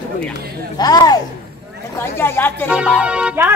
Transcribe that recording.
எங்க ஐயா யார் தெரியுமா? யார்?